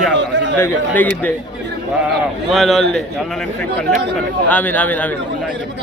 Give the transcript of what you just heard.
Dëgg dëgg de. Waaw. Mooy loolu de. Yàlla na leen fenkal lépp tamit. Amin, amin, amin.